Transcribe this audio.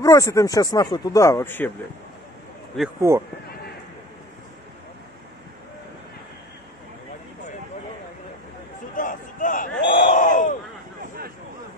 Бросит им сейчас нахуй туда вообще, блядь. Легко. Сюда, сюда!